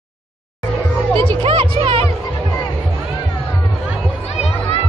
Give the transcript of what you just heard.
Did you catch one?